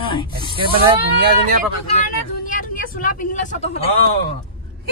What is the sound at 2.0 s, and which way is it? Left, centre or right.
Speech, left.